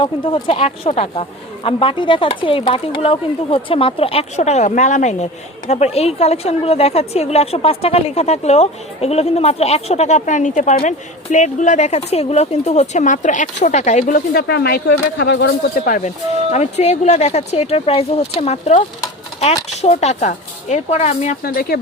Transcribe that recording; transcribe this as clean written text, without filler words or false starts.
কিন্তু হচ্ছে 100 টাকা। আমি বাটি দেখাচ্ছি, এই বাটিগুলোও কিন্তু হচ্ছে মাত্র 100 টাকা মেলামাইনের। তারপর এই কালেকশনগুলো দেখাচ্ছি, এগুলো 105 টাকা লেখা থাকলেও এগুলো কিন্তু মাত্র 100 টাকা আপনারা নিতে পারবেন। প্লেটগুলো দেখাচ্ছি, এগুলো কিন্তু হচ্ছে মাত্র 100 টাকা। এগুলো কিন্তু আপনারা মাইক্রোওয়েভে খাবার গরম করতে পারবেন। আমি ট্রেগুলো দেখাচ্ছি, এটার প্রাইসও হচ্ছে মাত্র 100 টাকা। এরপর আমি আপনাদেরকে